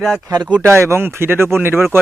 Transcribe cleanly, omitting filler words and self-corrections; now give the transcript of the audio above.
খ্যারকুটা এবং ফিডের উপর নির্ভর করে।